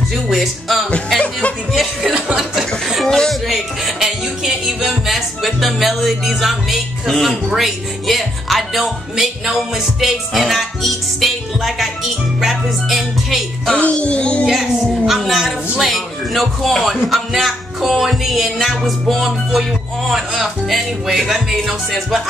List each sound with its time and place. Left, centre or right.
0.3 s speech: centre
2.9 s a sound: centre
3.3 s speech: centre
12.4 s music: centre
13.7 s speech: left
14.4 s a sound: centre
15.8 s speech: centre